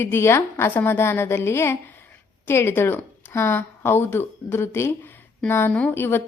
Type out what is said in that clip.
ಇದೀಯಾ? ಅಸಮಾಧಾನದಲ್ಲಿಯೇ ಕೇಳಿದಳು. ಹಾಂ, ಹೌದು ಧೃತಿ, ನಾನು ಇವತ್ತು.